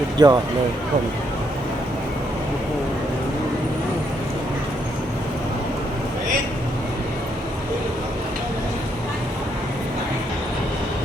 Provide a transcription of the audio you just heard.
สุดยอดเลยทุกคน โอ้โห